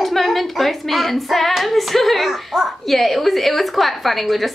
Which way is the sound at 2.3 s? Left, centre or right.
Centre.